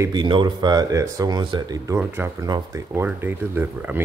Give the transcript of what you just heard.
They be notified that someone's at their door dropping off their order they deliver.